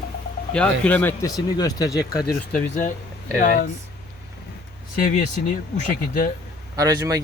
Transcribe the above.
Yağ kilometresini gösterecek Kadir Usta bize. Yağın seviyesini bu şekilde. Aracıma.